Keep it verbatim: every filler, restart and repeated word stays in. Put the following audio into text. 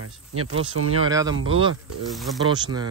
Не, просто у меня рядом было заброшенное.